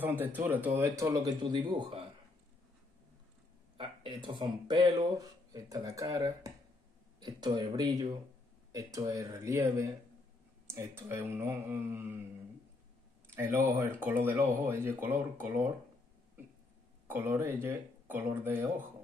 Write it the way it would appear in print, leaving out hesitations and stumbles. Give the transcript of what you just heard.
Son texturas, todo esto es lo que tú dibujas. Estos son pelos, esta es la cara, esto es brillo, esto es relieve, esto es el ojo, el color del ojo, ella color, color, color, ella, color de ojo.